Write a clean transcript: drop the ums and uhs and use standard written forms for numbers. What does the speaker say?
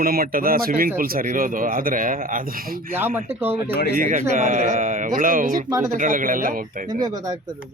ಗುಣಮಟ್ಟದ swimming pool sir ಇರೋದು. ಆದ್ರೆ ಅದು ಯಾವ ಮಟ್ಟಕ್ಕೆ ಹೋಗ್ಬಿಟ್ಟಿದೆ ಈಗ ಹುಳ visit ಮಾಡಿದ್ರೆ ಸಾಕು, ಉಪಟಳಗಳೆಲ್ಲ ಹೋಗ್ತಾ ಇದೆ. ನಿಮಗೆ ಗೊತ್ತಾಗ್ತದೆ.